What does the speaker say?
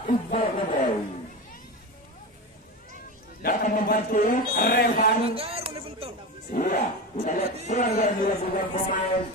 Iqbal Keboy datang membantu Revan. Iya, kita lihat pelanggaran dilakukan pemain.